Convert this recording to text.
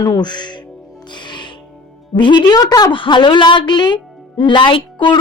মানুষ। ভিডিওটা ভালো লাগলে লাইক করুন।